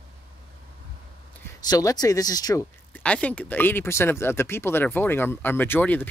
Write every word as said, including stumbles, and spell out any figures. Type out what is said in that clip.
So let's say this is true. I think the eighty percent of the, of the people that are voting are, are majority of the